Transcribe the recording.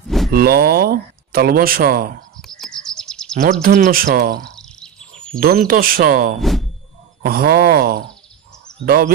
ল তালব স, মূর্ধন্য স, দন্ত স, হ, ড।